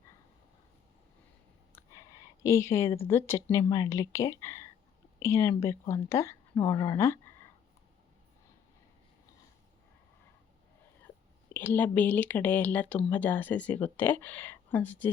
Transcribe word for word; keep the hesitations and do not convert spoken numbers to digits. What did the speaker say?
ಈಗ ಇದ್ರದ್ದು ಚಟ್ನಿ ಮಾಡಲಿಕ್ಕೆ ಏನೇನು ಬೇಕು ಅಂತ ನೋಡೋಣ. ಎಲ್ಲ ಬೇಲಿ ಕಡೆ ಎಲ್ಲ ತುಂಬ ಜಾಸ್ತಿ ಸಿಗುತ್ತೆ. ಒಂದ್ಸತಿ.